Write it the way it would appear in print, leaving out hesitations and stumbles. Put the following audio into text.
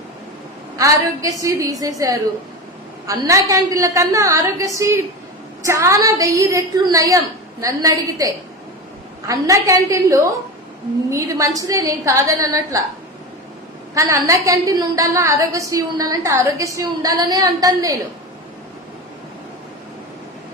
ఆరోగ్యశ్రీ తీసేశారు. అన్నా క్యాంటీన్ల కన్నా ఆరోగ్యశ్రీ చాలా 1000 రెట్లు నయం నన్ను అడిగితే. అన్న క్యాంటీన్లు మీది మంచిదే, నేను కాదని అన్నట్లా. కానీ అన్న క్యాంటీన్ ఉండాలా ఆరోగ్యశ్రీ ఉండాలంటే ఆరోగ్యశ్రీ ఉండాలనే అంటాను నేను.